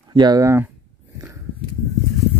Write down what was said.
Giờ.